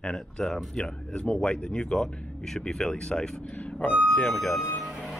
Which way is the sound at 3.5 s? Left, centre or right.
Left.